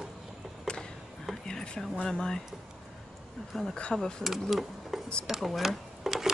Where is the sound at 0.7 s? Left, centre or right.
Centre.